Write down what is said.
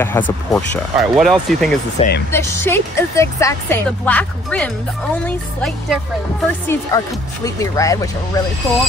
Has a Porsche. All right, what else do you think is the same? The shape is the exact same. The black rim, the only slight difference. Her seats are completely red, which are really cool.